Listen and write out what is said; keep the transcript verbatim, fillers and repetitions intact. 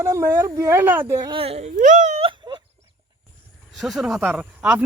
মেয়ের বিয়ে না দেয়। শ্বশুর ভাতার আপনি।